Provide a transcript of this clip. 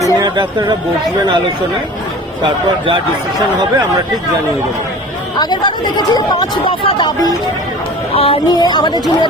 Junior ডাক্তাররা বসবেন আলোচনায়, তারপর যা ডিসিশন হবে আমরা ঠিক জানিয়ে দেবো। আগের বারও দেখেছি যে 5 দফা দাবি নিয়ে আমাদের জুনিয়র।